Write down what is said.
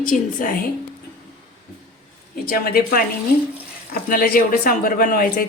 चिंच आहे. याच्यामध्ये पाणी मी आपल्याला जेवढं सांबार बनवायचं आहे.